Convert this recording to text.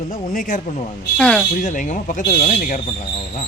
இருந்தா உன்னை கேர் பண்ணுவாங்க. புரியுதா? எங்க அம்மா பக்கத்துல இருந்தாலும் என்னை கேர் பண்றாங்க, அவ்வளவுதான்.